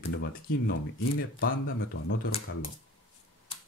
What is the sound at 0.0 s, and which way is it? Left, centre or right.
Speech, left.